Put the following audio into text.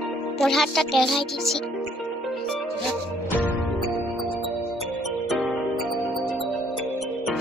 ମୋର୍ ହାତଟା ଟେଢ଼ା ହେଇଯାଇସି।